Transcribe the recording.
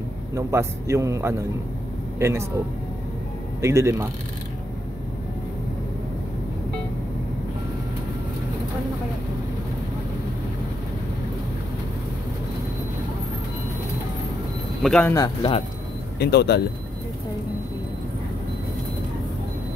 Nung pass, yung ano, NSO. Naglilima. Magkano na kaya ito? Magkano na lahat? In total? 270.